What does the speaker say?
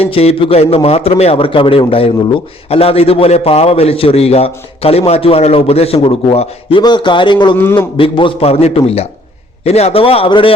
ചെയ്യിപ്പിക്കുക എന്ന് മാത്രമേ അവർക്ക് അവിടെ ഉണ്ടായിരുന്നുള്ളൂ. അല്ലാതെ ഇതുപോലെ പാവ വലിച്ചെറിയുക, കളി മാറ്റുവാനുള്ള ഉപദേശം കൊടുക്കുക, ഇവ കാര്യങ്ങളൊന്നും ബിഗ് ബോസ് പറഞ്ഞിട്ടുമില്ല. ഇനി അഥവാ അവരുടെ